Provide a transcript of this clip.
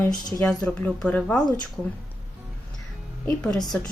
Що я зроблю перевалочку і пересаджу.